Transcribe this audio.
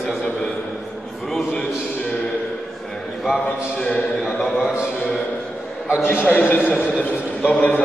Żeby i wróżyć, i bawić się, i radować. A dzisiaj życzę przede wszystkim dobrej.